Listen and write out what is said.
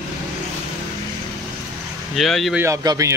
ये है जी भाई आपका पिंजरा।